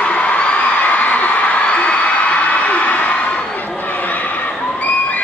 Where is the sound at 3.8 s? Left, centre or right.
Left.